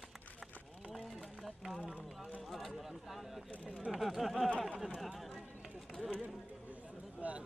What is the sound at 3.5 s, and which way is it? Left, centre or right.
Speech, left.